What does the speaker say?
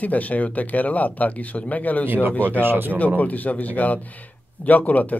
Szívesen jöttek erre, látták is, hogy megelőzi a vizsgálat, indokolt is a vizsgálat. Gyakorlatilag.